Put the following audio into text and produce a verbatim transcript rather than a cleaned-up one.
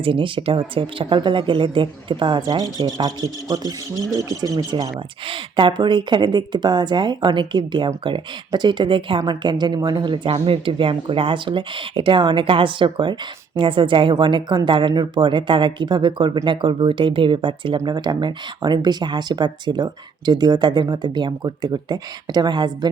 জিনিস সেটা হচ্ছে সকালবেলা গেলে দেখতে পাওয়া যায় যে পাখির কত সুন্দর কিচিরমিচির আওয়াজ। তারপরে এখানে দেখতে পাওয়া যায় অনেকে ব্যায়াম করে। বাট এটা দেখে আমার কেন জানি মনে হলো যে আমিও একটু ব্যায়াম করি। আসলে এটা অনেক হাস্যকর। সো যাই হোক, অনেকক্ষণ দাঁড়ানোর পরে তারা কিভাবে করবে না করবে ওইটাই ভেবে পাচ্ছিলাম না। বাট আমার অনেক বেশি হাসি পাচ্ছিল যদিও তাদের মতো ব্যায়াম করতে করতে। বাট আমার হাসব্যান্ড।